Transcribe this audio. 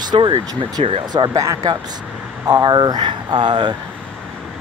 Storage materials, our backups, our